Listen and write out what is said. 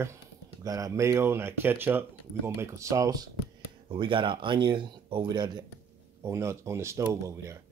We got our mayo and our ketchup. We're gonna make a sauce. And we got our onions over there on the stove over there.